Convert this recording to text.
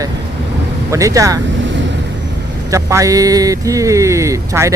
วันนี้จะไปที่ชาย